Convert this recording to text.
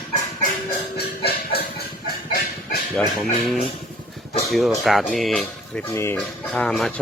เดี๋ยวผม จะถือโอกาสนี้คลิปนี้พามาช